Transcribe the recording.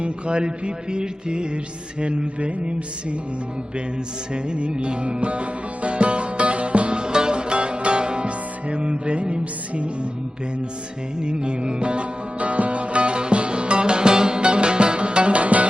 Kalbi birdir, sen benimsin, ben seninim. Sen benimsin, ben seninim.